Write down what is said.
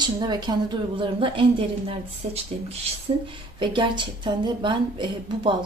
İçimde ve kendi duygularımda en derinlerde seçtiğim kişisin ve gerçekten de ben bu bağ.